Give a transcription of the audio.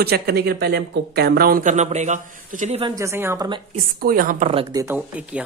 Check करने के लिए पहले हमको कैमरा ऑन करना पड़ेगा। तो चलिए फ्रेंड, जैसे यहाँ पर मैं इसको यहाँ पर रख देता हूँ, एक यहाँ।